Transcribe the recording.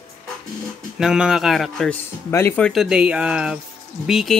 ng mga characters. Bali for today, BK.